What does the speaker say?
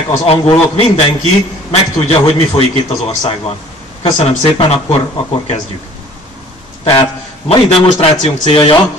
Az angolok, mindenki megtudja, hogy mi folyik itt az országban. Köszönöm szépen, akkor kezdjük. Tehát mai demonstrációnk célja,